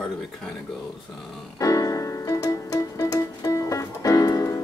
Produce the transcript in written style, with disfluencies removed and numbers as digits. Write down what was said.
Part of it kind of goes.